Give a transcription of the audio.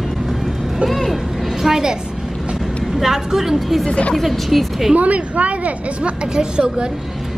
Try this. That's good and tastes this. It tastes like cheesecake. Mommy, try this. It tastes so good.